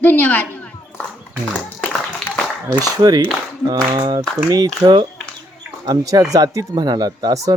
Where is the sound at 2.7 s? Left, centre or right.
Right.